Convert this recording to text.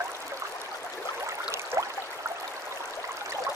(no speech)